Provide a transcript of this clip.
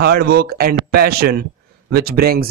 Hard work and passion which brings.